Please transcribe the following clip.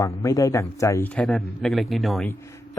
วังไม่ได้ดั่งใจแค่นั้นเล็กๆน้อยๆ